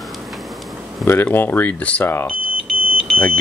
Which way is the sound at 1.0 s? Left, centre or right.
Left.